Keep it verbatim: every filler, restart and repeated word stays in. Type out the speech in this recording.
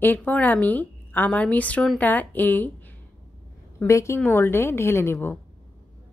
এরপর আমি আমার মিশ্রণটা এই বেকিং মোল্ডে ঢেলে নেব।